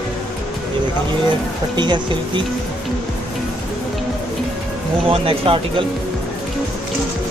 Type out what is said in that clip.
ये देखें, ये पट्टी है सिल्क की। Move on next article.